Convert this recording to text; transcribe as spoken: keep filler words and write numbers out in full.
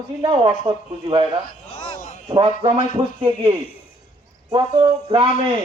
খুঁজি না অসৎ খুঁজি ভাইরা? সৎ জামাই খুঁজতে গিয়ে কত গ্রামে।